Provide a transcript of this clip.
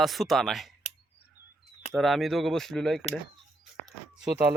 सुतान आहे. तर आम्ही दोघं बसलेलो आहे इकडे. स्वतःला.